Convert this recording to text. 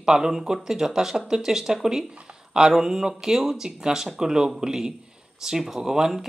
পালন করতে যথাসাধ্য চেষ্টা করি। আর অন্য কেউ জিজ্ঞাসা করলেও বলি, শ্রী ভগবানকে।